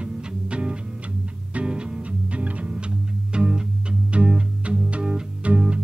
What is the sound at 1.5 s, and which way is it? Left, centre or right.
Music, centre.